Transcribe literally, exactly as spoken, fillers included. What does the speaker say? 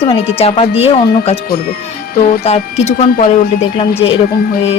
মানে কি চাপা দিয়ে অন্য কাজ করবে। তো তার কিছুক্ষণ পরে উল্টে দেখলাম যে এরকম হয়ে।